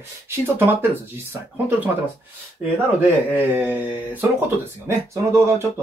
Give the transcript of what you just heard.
心臓止まってるんですよ、実際。本当に止まってます。なので、そのことですよね。その動画をちょっと。